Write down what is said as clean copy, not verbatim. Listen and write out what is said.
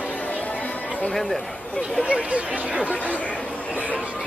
この辺だよね。